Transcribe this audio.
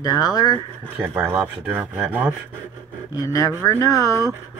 Dollar? You can't buy a lobster dinner for that much. You never know.